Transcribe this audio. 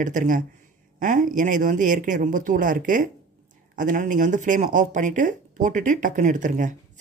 எடுத்துருங்க. ஏன்னா இது வந்து ஏற்கனவே ரொம்ப தூளாக இருக்குது. அதனால் நீங்கள் வந்து ஃப்ளேமை ஆஃப் பண்ணிவிட்டு போட்டுட்டு டக்குன்னு எடுத்துருங்க.